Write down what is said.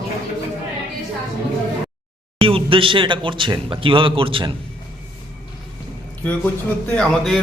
কি উদ্দেশ্যে এটা করছেন বা কিভাবে করছেন? কীভাবে করছি বলতে আমাদের।